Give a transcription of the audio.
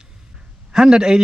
180.